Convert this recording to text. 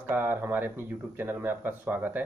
नमस्कार, हमारे अपनी YouTube channel में आपका स्वागत है।